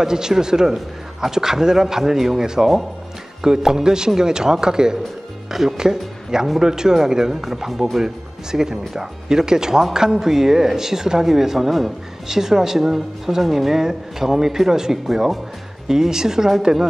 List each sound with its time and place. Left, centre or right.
0.0 s speech: centre